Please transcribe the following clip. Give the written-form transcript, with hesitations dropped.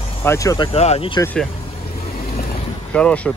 А чё так? А, ничего себе. Хороший.